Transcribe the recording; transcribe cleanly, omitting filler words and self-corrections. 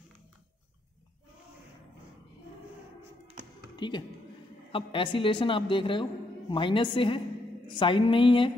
ठीक है। अब एक्सीलरेशन आप देख रहे हो माइनस से है, साइन में ही है।